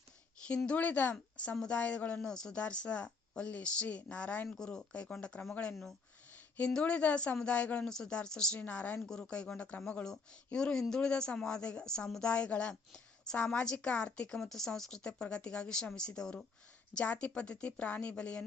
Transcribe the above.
ಹಿಂದುಳಿದ ಸಮುದಾಯಗಳನ್ನು ಸುಧಾರಿಸುವಲ್ಲಿ ಶ್ರೀ ನಾರಾಯಣ ಗುರು ಕೈಗೊಂಡ ಕ್ರಮಗಳನ್ನು. ಹಿಂದುಳಿದ ಸಮುದಾಯಗಳನ್ನು ಸುಧಾರಿಸಲು ಶ್ರೀ ನಾರಾಯಣ ಗುರು ಕೈಗೊಂಡ ಕ್ರಮಗಳು. ಇವರು ಹಿಂದುಳಿದ ಸಮುದಾಯಗಳ ಸಾಮಾಜಿಕ, ಆರ್ಥಿಕ ಮತ್ತು ಸಾಂಸ್ಕೃತಿಕ ಪ್ರಗತಿಗಾಗಿ ಶ್ರಮಿಸಿದವರು. ಜಾತಿ ಪದ್ಧತಿ, ಪ್ರಾಣಿ ಬಲಿಯನ್ನು.